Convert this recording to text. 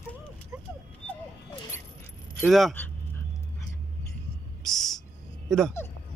إيه ده؟ بس إيه ده؟